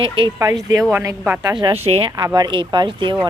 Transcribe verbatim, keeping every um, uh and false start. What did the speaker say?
এই পাশ দিয়েও অনেক বাতাস আসে, আবার এই পাশ দিয়েও।